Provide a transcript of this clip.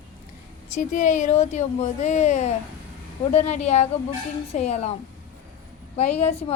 சித்திரை 29 உடனடியாக புக்கிங் செய்யலாம். வைகாசி.